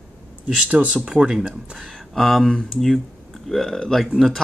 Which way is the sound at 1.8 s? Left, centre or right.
Centre.